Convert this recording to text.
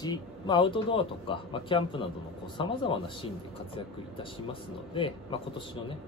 アウトドアとか、キャンプなどのさまざまなシーンで活躍いたしますので、今年のね、